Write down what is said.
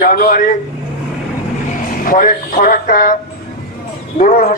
January Farakka Nurul.